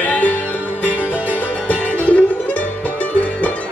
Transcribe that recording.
(no speech)